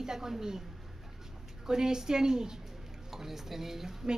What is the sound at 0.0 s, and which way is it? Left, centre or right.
Speech, centre.